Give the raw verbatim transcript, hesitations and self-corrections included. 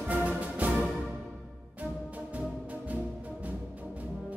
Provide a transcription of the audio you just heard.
(no speech)